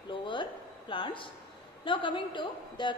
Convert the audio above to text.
Lower plants. Now coming to the